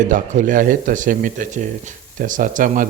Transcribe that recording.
दाखवले आहे तसे मी त्याचे त्या साच्यामध्ये.